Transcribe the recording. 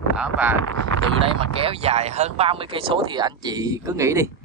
Đó, và từ đây mà kéo dài hơn 30 cây số thì anh chị cứ nghĩ đi.